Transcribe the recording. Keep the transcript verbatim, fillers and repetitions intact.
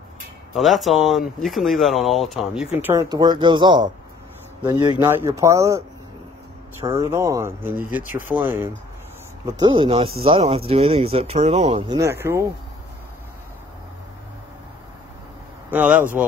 Now that's on. You can leave that on all the time. You can turn it to where it goes off. Then you ignite your pilot, turn it on, and you get your flame. But the really nice is I don't have to do anything except turn it on. Isn't that cool? Now that was well.